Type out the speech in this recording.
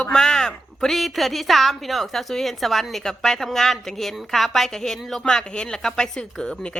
มาพอดีเถื่อที่สามพี่น้องสาวซุยเห็นสวรรค์นี่ก็ไปทำงานจังเห็นขาไปก็เห็นลบมาก็เห็นแล้วก็ไปซื้อเกิบนี่ก็